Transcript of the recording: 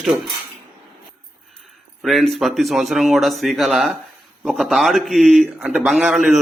Friends, ప్రతి సంవత్సరం కూడా శ్రీకళ ఒక తాడుకి అంటే బంగారం.